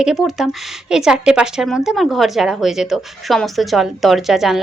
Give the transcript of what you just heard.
লেগে পড়তাম। এই 4টে 5টার মধ্যে আমার ঘর ঝাড়া হয়ে যেত, সমস্ত জল দরজা জানলা।